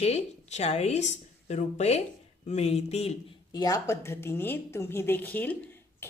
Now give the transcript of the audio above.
40 रुपये मिळतील. या पद्धतीने तुम्ही देखील.